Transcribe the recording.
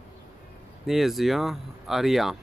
Ne yazıyor? Aria.